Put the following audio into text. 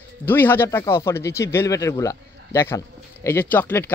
2000 টাকা অফারে দিচ্ছি ভেলভেটেরগুলা। দেখান এই যে চকলেট।